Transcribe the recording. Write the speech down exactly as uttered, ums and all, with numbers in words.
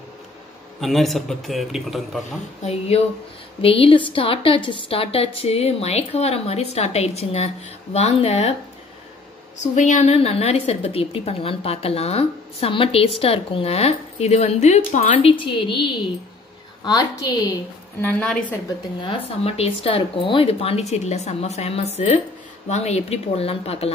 நன்னாரி சர்பத்து எப்படி பண்ணுறதுன்னு பார்க்கலாம். ஐயோ, வெயில் ஸ்டார்ட் ஆச்சு ஸ்டார்ட் ஆச்சு மயக்கம் வர மாதிரி ஸ்டார்ட் ஆயிடுச்சுங்க. வாங்க சுவையான நன்னாரி சர்பத்து எப்படி பண்ணலான்னு பார்க்கலாம். செம்ம டேஸ்ட்டாக இருக்குங்க. இது வந்து பாண்டிச்சேரி ஆர்கே நன்னாரி சர்பத்துங்க. செம்ம டேஸ்ட்டாக இருக்கும். இது பாண்டிச்சேரியில் செம்ம ஃபேமஸ்ஸு. வாங்க எப்படி போடலான்னு பார்க்கலாம்.